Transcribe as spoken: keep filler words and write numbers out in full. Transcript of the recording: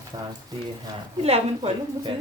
สามสี่ห้า ที่แล้วมันข่อยลงมาซื้อ